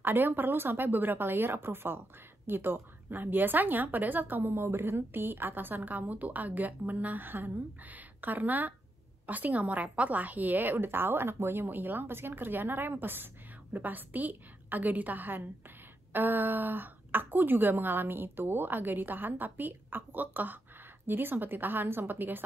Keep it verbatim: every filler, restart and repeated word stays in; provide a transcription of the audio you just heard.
Ada yang perlu sampai beberapa layer approval gitu. Nah, biasanya pada saat kamu mau berhenti, atasan kamu tuh agak menahan karena pasti nggak mau repot lah ya, udah tahu anak buahnya mau hilang, pasti kan kerjaannya rempes, udah pasti agak ditahan. Uh, aku juga mengalami itu, agak ditahan, tapi aku kekeh. Jadi sempat ditahan, sempat dikasih.